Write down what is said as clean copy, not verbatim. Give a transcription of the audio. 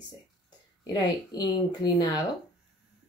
Mira ahí, inclinado.